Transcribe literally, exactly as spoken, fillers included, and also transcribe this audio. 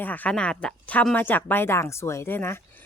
ค่ะ ขนาดทำมาจากใบด่างสวยด้วยนะ